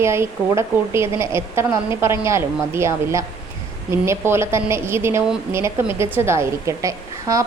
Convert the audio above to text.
കൂടെ കൂട്ടിയതിന് എത്ര നന്ദി പറഞ്ഞാലും മതിയാവില്ല. നിന്നെപ്പോലെ തന്നെ ഈ ദിനവും നിനക്ക് മികച്ചതായിരിക്കട്ടെ.